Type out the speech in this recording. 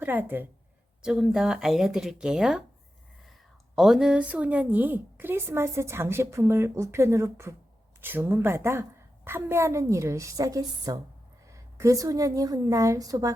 프라드 조금 더 알려드릴게요. 어느 소년이 크리스마스 장식품을 우편으로 주문받아 판매하는 일을 시작했어. 그 소년이 훗날 소박